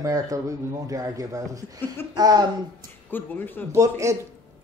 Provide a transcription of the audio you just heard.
Merkel, we won't argue about it. Good woman. But it.